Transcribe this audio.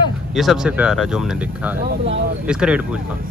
ये सबसे प्यारा जो हमने देखा है। इसका रेट पूछता।